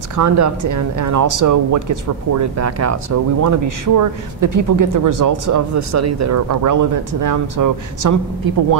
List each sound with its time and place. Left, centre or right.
0.1 s speech: right